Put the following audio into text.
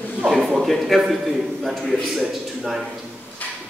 You can forget everything that we have said tonight.